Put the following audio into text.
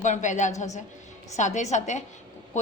પણ પેદા થશે. સાથે સાથે.